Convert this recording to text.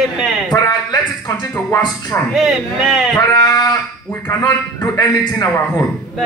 Amen. Father, let it continue to work strong. Amen. Father, we cannot do anything our own.